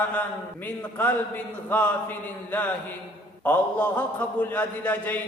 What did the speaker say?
Min kalbin gafilin lahin. Allah'a kabul edileceğin.